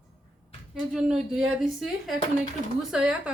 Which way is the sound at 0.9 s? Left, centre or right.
Centre.